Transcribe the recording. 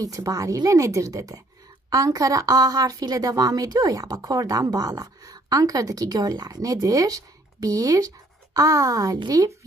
İtibariyle nedir dedi. Ankara A harfiyle devam ediyor ya, bak oradan bağla. Ankara'daki göller nedir? Bir alüvyon.